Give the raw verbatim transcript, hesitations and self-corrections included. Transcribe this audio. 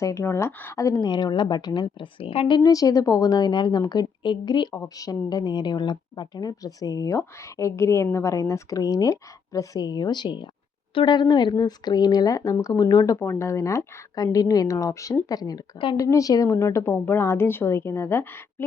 സൈഡിലുള്ള അതിന് നേരെയുള്ള ബട്ടണിൽ പ്രസ് ചെയ്യുക. കണ്ടിന്യൂ ചെയ്ത് പോകുന്നതിനാൽ നമുക്ക് എഗ്രി ഓപ്ഷന്റെ നേരെയുള്ള ബട്ടണിൽ പ്രസ് ചെയ്യുകയോ എഗ്രി എന്ന് പറയുന്ന സ്ക്രീനിൽ പ്രസ് ചെയ്യുകയോ ചെയ്യുക. തുടർന്ന് വരുന്ന സ്ക്രീനിൽ നമുക്ക് മുന്നോട്ട് പോകേണ്ടതിനാൽ കണ്ടിന്യൂ എന്നുള്ള ഓപ്ഷൻ തിരഞ്ഞെടുക്കുക. കണ്ടിന്യൂ ചെയ്ത് മുന്നോട്ട് പോകുമ്പോൾ ആദ്യം ചോദിക്കുന്നത്.